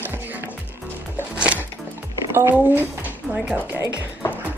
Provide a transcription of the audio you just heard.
Oh my cupcake.